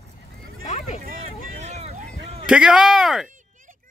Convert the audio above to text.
Kick it hard.